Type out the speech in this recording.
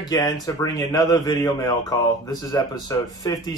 Again, to bring you another video mail call. This is episode 50.